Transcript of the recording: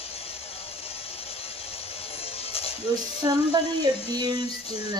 Was somebody abused in